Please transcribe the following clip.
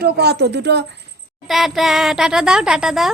কত দুটো। Tata tata দাও, টাটা দাও।